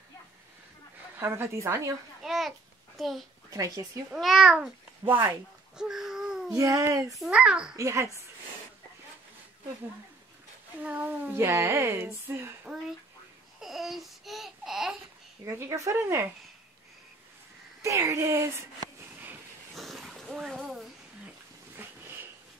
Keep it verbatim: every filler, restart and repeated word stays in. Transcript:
I'm gonna put these on you. Can I kiss you? No. Why? No. Yes. No. Yes. No. Yes. You gotta get your foot in there. There it is.